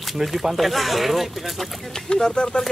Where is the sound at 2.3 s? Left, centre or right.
Left.